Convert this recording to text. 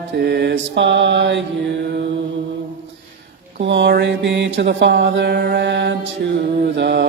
Satisfy you. Glory be to the Father, and to the